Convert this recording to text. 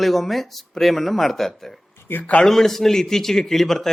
ತಿಂಗಳಿಗೊಮ್ಮೆ ಸ್ಪ್ರೇ ಅನ್ನು ಮಾಡ್ತಾ ಇರ್ತೇವೆ. ಈಗ ಕಾಳುಮೆಣಸಿನಲ್ಲಿ ಇತ್ತೀಚೆಗೆ ಕೇಳಿ ಬರ್ತಾ.